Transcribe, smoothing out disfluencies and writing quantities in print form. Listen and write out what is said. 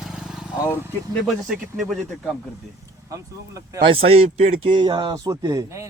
और कितने बजे से कितने बजे तक काम करते हैं? हम सुबह को लगते हैं। ऐसा ही पेड़ के यहाँ सोते हैं? नहीं।